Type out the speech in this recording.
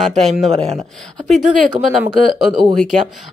Time എന്ന് പറയാണ്. അപ്പോൾ ഇത് കേൾക്കുമ്പോൾ നമുക്ക് ഊഹിക്കാം.